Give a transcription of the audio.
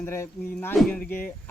ಅಂದರೆ ಈ ನಾಯಿಗಳಿಗೆ.